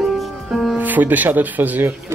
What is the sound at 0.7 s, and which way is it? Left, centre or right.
Speech, right.